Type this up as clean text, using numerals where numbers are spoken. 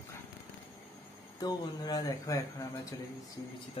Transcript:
তো বন্ধুরা দেখো, এখন আমরা চলে এসেছি বিচিত্রা।